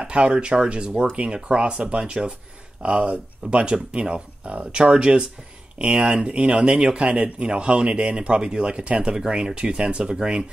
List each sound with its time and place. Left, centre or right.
0.0 s speech: right